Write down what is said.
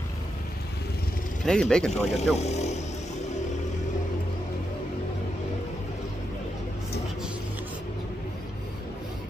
Canadian bacon's really good too.